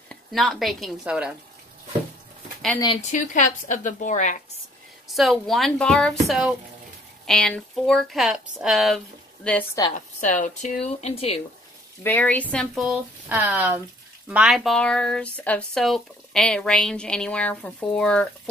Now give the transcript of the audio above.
Not baking soda. And then 2 cups of the borax. So 1 bar of soap and 4 cups of this stuff. So 2 and 2. Very simple. My bars of soap range anywhere from four